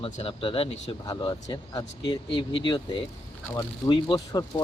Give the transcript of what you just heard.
আছেন আপনারা? নিশ্চয়ই ভালো আছেন। আজকের এই ভিডিওতে আমার 2 বছর পর।